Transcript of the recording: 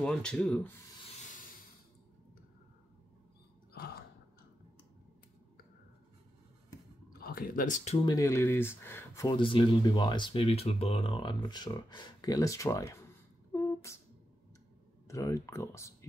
1, 2. Okay, that is too many LEDs for this little device. Maybe it will burn out, I'm not sure. Okay, let's try. Oops. There it goes.